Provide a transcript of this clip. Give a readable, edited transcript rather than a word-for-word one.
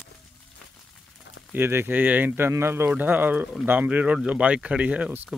ये देखिए, ये इंटरनल रोड है और डामरी रोड जो बाइक खड़ी है उसके।